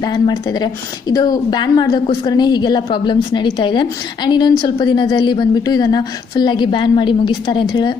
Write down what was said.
Ban ಮಾಡ್ತಾ ಇದ್ದಾರೆ. ಇದು ಬ್ಯಾನ್ ಮಾಡೋದಕ್ಕೋಸ್ಕರನೇ ಹೀಗೆಲ್ಲ ಪ್ರಾಬ್ಲಮ್ಸ್ ನಡೀತಾ ಇದೆ. ಆ್ಯಂಡ್ ಇನ್ನೊಂದು ಸ್ವಲ್ಪ ದಿನದಲ್ಲಿ ಬಂದುಬಿಟ್ಟು ಇದನ್ನು ಫುಲ್ಲಾಗಿ ಬ್ಯಾನ್ ಮಾಡಿ ಮುಗಿಸ್ತಾರೆ ಅಂತ ಹೇಳಿ.